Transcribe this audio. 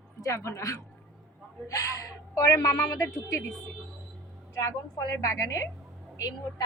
যাব না। পরে মামা আমাদের ঢুকতে দিচ্ছে ড্রাগন ফলের বাগানে। এই মুহূর্তে।